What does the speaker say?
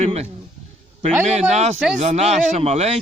Прийми нас за наше маленьке.